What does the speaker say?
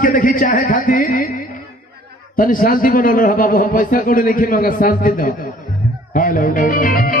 के देखी चाहे खातिर। तनी शांति बनल रह बाबू, हम पैसा कौड़ी नहीं मांगा, शांति दो। हेलो।